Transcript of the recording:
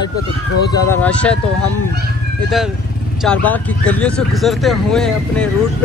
पे तो बहुत ज़्यादा रश है, तो हम इधर चारबाग की गलियों से गुजरते हुए अपने रूट पे।